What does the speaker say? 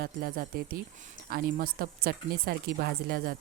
घातल्या जाते ती आणि मस्त चटणीसारखी भाजल्या जाते.